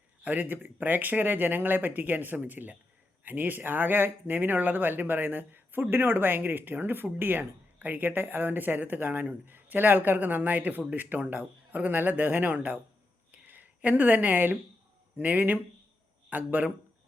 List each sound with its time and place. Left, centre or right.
0.2 s speech: right
11.3 s speech: centre
11.9 s a woman's voice: right